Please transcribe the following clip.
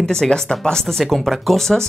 Gente se gasta pasta, se compra cosas.